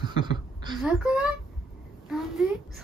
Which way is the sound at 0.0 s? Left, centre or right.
Centre.